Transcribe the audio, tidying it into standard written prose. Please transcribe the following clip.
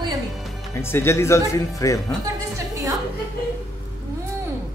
Yummy. And Sejal is also in frame, huh? Look at this chutney, huh?